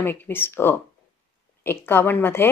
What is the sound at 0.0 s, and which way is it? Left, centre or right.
A woman's voice, left.